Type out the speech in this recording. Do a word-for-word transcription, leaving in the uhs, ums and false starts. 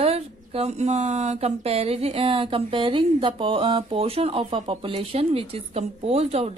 Com, uh, comparing, uh, comparing the po- uh, portion of a population which is composed of.